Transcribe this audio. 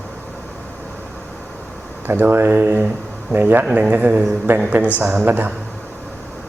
แต่โดย ในยะหนึ่งก็คือแบ่งเป็น3ระดับ